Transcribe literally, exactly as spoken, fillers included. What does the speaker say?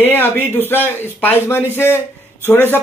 मैं अभी दूसरा स्पाइस मनी से सोने से।